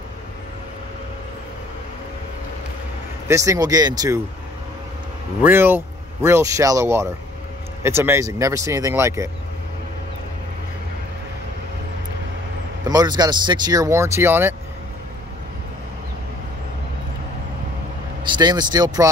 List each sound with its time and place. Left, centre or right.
3.3 s speech: centre
5.4 s speech: centre
12.8 s speech: centre
18.2 s speech: centre